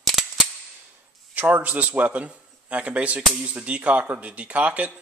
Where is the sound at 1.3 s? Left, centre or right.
Right.